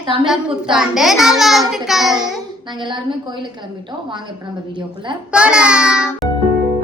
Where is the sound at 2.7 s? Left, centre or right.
Centre.